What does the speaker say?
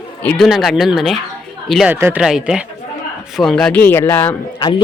ಇದು ನಂಗೆ ಅಣ್ಣನ ಮನೆ, ಇಲ್ಲೇ ಹತ್ತತ್ರ ಐತೆ. ಸೊ ಹಂಗಾಗಿ ಎಲ್ಲ ಅಲ್ಲಿ.